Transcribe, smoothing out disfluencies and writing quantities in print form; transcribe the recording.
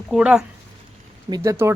కూడా మిద్దె తోట.